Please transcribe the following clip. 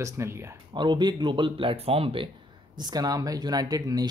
ने लिया है, और वो भी एक ग्लोबल प्लेटफॉर्म पे जिसका नाम है यूनाइटेड।